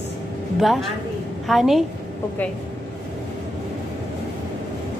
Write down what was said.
Bash? Honey? Okay.